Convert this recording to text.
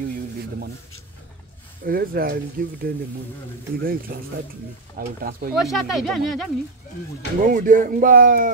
You will give the money. Yes, I will give them the money. You then transfer to me. I will transfer you. You will give the money. Ngba.